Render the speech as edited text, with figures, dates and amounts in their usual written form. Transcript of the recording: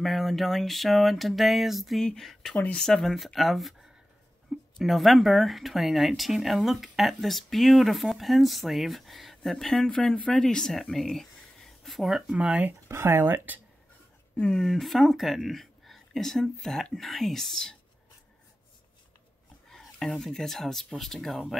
Marilyn Darling Show, and today is the 27th of November 2019, and look at this beautiful pen sleeve that Penfriend Freddy sent me for my Pilot Falcon. Isn't that nice? I don't think that's how it's supposed to go, but